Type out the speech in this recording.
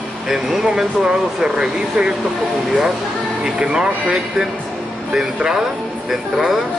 En un momento dado se revise esta posibilidad y que no afecten de entrada.